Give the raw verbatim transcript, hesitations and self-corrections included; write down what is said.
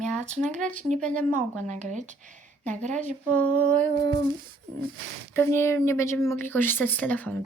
Miała co nagrać, nie będę mogła nagrać, nagrać, bo um, pewnie nie będziemy mogli korzystać z telefonu.